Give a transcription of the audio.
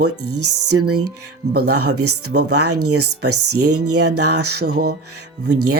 Истины, благовествование спасения нашего, в